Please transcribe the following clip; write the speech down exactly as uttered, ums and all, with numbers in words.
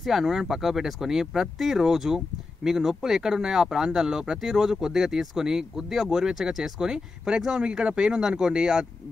ఆ నూనెను పక్కకు పెట్టేసుకొని ప్రతిరోజు మీకు నొప్పులు ఎక్కడున్నాయో ఆ ప్రాంతంలో ప్రతిరోజు కొద్దిగా తీసుకొని కొద్దిగా గోరువెచ్చగా చేసుకొని, ఫర్ ఎగ్జాంపుల్ మీకు ఇక్కడ పెయిన్ ఉందనుకోండి, ఆ